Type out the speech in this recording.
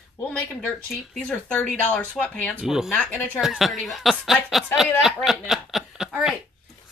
We'll make them dirt cheap. These are $30 sweatpants. We're not going to charge 30 bucks. I can tell you that right now. All right.